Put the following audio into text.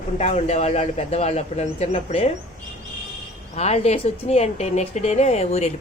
ఉంటా ఉండేవాళ్ళు వాళ్ళు పెద్దవాళ్ళు. అప్పుడు నన్ను చిన్నప్పుడే హాలిడేస్ వచ్చినాయి అంటే నెక్స్ట్ డేనే ఊరు.